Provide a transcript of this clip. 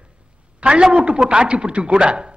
கள்ள ஓட்டு போட்டு ஆட்சி பிடிச்சும் கூட.